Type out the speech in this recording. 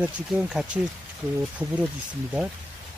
지금 같이 그 부부로 있습니다.